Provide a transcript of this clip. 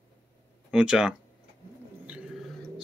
うーちゃん。